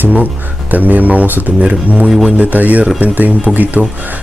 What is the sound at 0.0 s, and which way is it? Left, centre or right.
Speech, right.